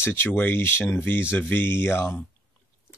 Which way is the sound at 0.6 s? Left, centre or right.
Left.